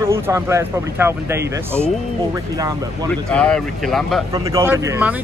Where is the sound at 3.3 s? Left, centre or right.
Centre.